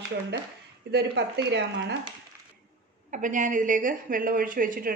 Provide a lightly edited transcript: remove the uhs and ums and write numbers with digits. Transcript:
ആവശ്യമുണ്ട്. ഇതൊരു 10 ഗ്രാമാണ്. അപ്പം ഞാനിതിലേക്ക് വെള്ളം ഒഴിച്ച് വെച്ചിട്ടുണ്ട്.